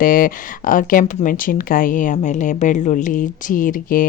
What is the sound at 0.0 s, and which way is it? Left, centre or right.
A woman's voice, left.